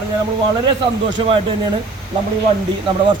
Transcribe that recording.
നമ്മൾ വളരെ സന്തോഷമായിട്ട് തന്നെയാണ് നമ്മൾ ഈ വണ്ടി നമ്മുടെ.